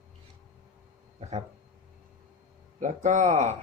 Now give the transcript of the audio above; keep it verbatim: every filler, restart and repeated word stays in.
นะครับ แล้วก็